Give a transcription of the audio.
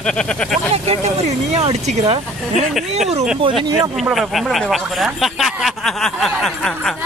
உன்னை கேட்ட மாதிரி நீ ஏன் அடிச்சுக்கிற? நீ ஒரு 9, நீ ஏன் பொம்பளை பொம்பளை பார்க்க போற?